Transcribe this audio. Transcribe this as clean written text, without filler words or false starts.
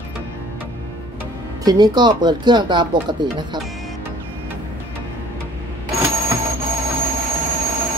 ทีนี้ก็เปิดเครื่องตามปกตินะครับ